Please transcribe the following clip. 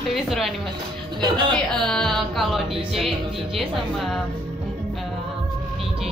Lebih seru animasi. Enggak, tapi kalau DJ sama DJ.